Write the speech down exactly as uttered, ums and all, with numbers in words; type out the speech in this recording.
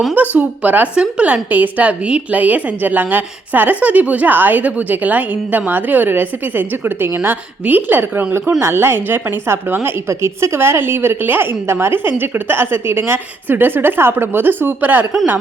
ரொம்ப சூப்பராக simple and டேஸ்ட்டாக வீட்டிலையே செஞ்சிடலாங்க. சரஸ்வதி பூஜை, ஆயுத பூஜைக்கெல்லாம் இந்த மாதிரி ஒரு ரெசிபி செஞ்சு கொடுத்தீங்கன்னா வீட்டில் இருக்கிறவங்களுக்கும் நல்லா என்ஜாய் பண்ணி சாப்பிடுவாங்க. இப்போ கிட்ஸுக்கு வேறு லீவ் இருக்கு இல்லையா, இந்த மாதிரி செஞ்சு கொடுத்து அசத்திடுங்க. சுட சுட சாப்பிடும்போது சூப்பராக இருக்கும்.